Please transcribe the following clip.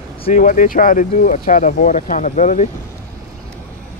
See what they try to do, or try to avoid accountability.